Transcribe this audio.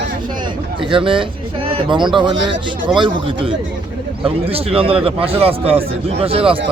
এখানে এই ভবনটা হলে সবাই উপকৃত হইব এবং দৃষ্টিনন্দন একটা পাশে রাস্তা আছে, দুই পাশে রাস্তা।